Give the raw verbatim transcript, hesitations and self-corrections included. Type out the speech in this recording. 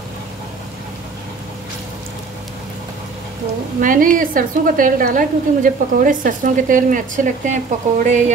तो मैंने ये सरसों का तेल डाला क्योंकि मुझे पकौड़े सरसों के तेल में अच्छे लगते हैं। पकौड़े।